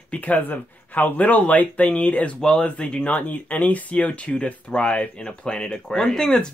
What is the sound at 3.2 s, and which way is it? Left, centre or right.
Speech, left.